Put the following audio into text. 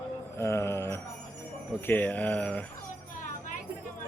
Okay.